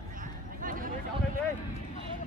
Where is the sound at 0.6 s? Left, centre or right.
Right.